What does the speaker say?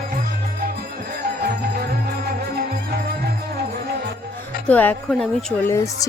তো এখন আমি চলে এসেছি।